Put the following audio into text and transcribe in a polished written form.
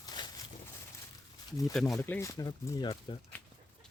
มีแต่หน่อเล็กๆนะครับไม่อยากจะ